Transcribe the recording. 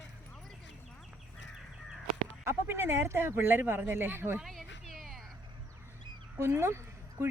അപ്പോൾ പിന്നെ നേരത്തെ ആ പിള്ളേർ പറഞ്ഞല്ലേ, കുന്നും.